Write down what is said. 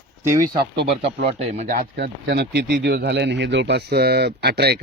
23 ऑक्टोबरचा plot आहे, म्हणजे आज अचानक किती दिवस झाले आणि हे जवळपास 18 एकर.